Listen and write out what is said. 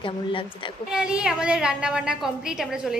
কেমন লাগছে দেখো। ফাইনালি আমাদের রান্না বান্না কমপ্লিট, আমরা চলে।